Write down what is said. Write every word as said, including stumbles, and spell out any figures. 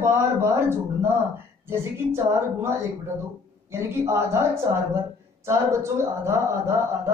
बार बार जोड़ना, जैसे कि चार गुणा एक बटा दो, यानी कि आधा चार बार, चार बच्चों में आधा आधा आधा।